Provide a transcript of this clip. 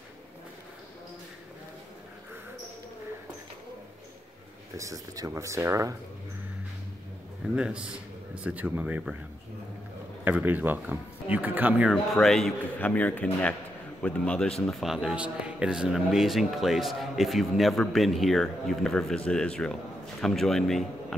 This is the tomb of Sarah, and this is the tomb of Abraham. Everybody's welcome. You could come here and pray. You could come here and connect with the mothers and the fathers. It is an amazing place. If you've never been here, you've never visited Israel. Come join me.